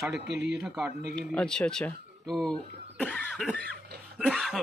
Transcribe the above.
सड़क के लिए ना, काटने के लिए। अच्छा। तो।